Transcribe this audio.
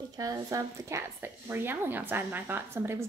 Because of the cats that were yelling outside and I thought somebody was